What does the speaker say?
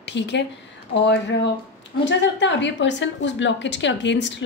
ठीक है। और मुझे ऐसा लगता है अब ये पर्सन उस ब्लॉकेज के अगेंस्ट।